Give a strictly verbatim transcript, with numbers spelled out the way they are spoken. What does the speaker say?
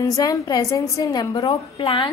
Enzyme presence in number of plants.